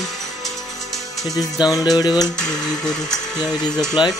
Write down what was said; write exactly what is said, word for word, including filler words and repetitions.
It is downloadable. If you go to here, it is applied.